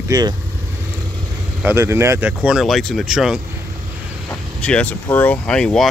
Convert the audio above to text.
There. Other than that, that corner light's in the trunk. She has a pearl. I ain't washed.